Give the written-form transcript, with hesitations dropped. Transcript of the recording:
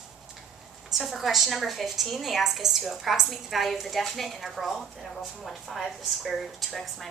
So for question number 15, they ask us to approximate the value of the definite integral, the integral from 1 to 5, the square root of 2x minus